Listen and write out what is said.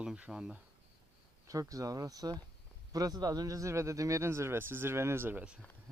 Oldum şu anda. Çok güzel burası. Burası da az önce zirve dediğim yerin zirvesi. Zirvenin zirvesi.